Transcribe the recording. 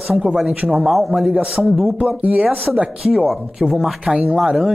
Covalente normal, uma ligação dupla, e essa daqui, ó, que eu vou marcar em laranja,